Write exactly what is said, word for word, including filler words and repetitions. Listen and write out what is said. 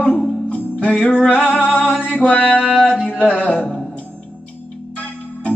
Play around, iguadila.